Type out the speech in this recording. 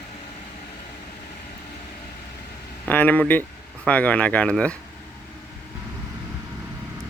ആനമുടി ഭാഗമാണ് കാണുന്നത്.